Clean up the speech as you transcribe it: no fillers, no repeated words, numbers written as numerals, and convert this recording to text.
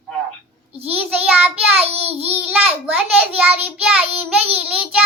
ရယ်စရာပြရင်ရယ်လိုက်ဝမ်းနည်းစရာတွေပြရင်မျက်ရည်လေးကျ။